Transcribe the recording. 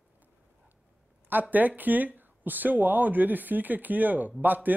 Até que o seu áudio ele fique aqui, ó, batendo.